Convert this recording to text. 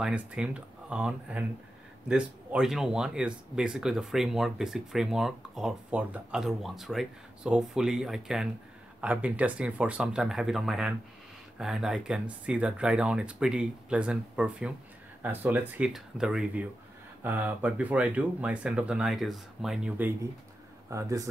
Line is themed on, and this original one is basically the framework, basic framework or for the other ones, right? So hopefully I've been testing it for some time, I have it on my hand and I can see the dry down. It's pretty pleasant perfume. So let's hit the review. But before I do, my scent of the night is my new baby. This